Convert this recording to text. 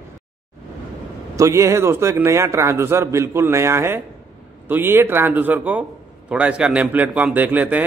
तो ये है दोस्तों एक नया ट्रांसड्यूसर, बिल्कुल नया है। तो ये ट्रांसड्यूसर को थोड़ा इसका नेम प्लेट को हम देख लेते हैं।